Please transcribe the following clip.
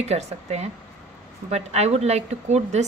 कर सकते हैं, but I would like to coat this.